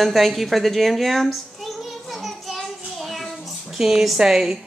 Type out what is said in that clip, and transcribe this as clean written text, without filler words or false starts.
Thank you for the JamJams. Thank you for the Jam Jams. Can you say